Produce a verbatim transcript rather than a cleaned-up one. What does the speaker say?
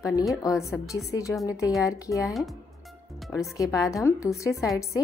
पनीर और सब्जी से जो हमने तैयार किया है। और इसके बाद हम दूसरे साइड से।